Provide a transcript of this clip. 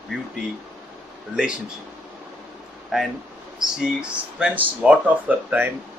Beauty, relationship. And she spends a lot of her time.